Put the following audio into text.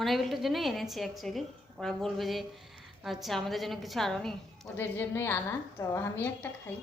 মনাই জন্যই এনেছি অ্যাকচুয়ালি। ওরা বলবে যে আচ্ছা আমাদের জন্য কিছু আনোনি, ওদের জন্যই আনা। তো আমি একটা খাই।